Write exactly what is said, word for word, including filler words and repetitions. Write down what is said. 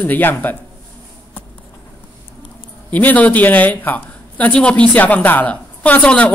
你的样本，里面都是 D N A。好，那经过 P C R 放大了，放大之后呢，